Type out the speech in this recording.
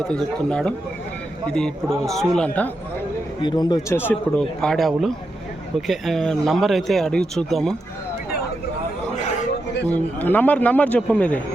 అయితే చెప్తున్నాడు. ఇది ఇప్పుడు సూలంట. ఈ రెండు వచ్చేసి ఇప్పుడు పాడావులు. ఓకే, నంబర్ అయితే అడిగి చూద్దాము. నంబర్ చెప్పు మీది.